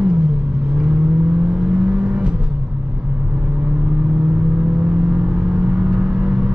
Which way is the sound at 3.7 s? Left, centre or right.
Right.